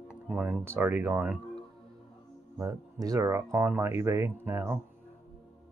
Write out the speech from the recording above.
One's already gone. But these are on my eBay now.